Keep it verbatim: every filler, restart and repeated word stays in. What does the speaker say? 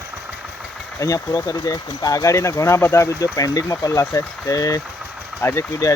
અહીંયા પૂરો કરી દઈએ, કેમ કે આગાડીના ઘણા બધા વિડીયો પેન્ડિંગમાં પડેલા છે. તે આજે એક વિડીયો.